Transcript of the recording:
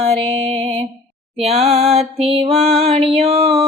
રે. ત્યાંથી વાણિયો.